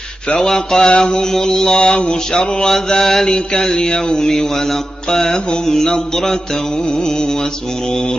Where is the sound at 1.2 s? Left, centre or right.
Centre.